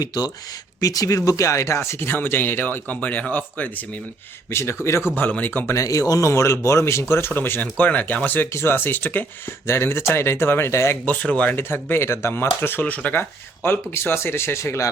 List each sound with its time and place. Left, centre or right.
0.0 s speech: left
0.8 s speech: left
4.5 s speech: left
5.1 s speech: left
5.7 s speech: left
11.0 s speech: centre
11.5 s speech: left